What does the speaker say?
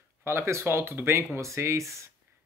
Fala pessoal, tudo bem com vocês?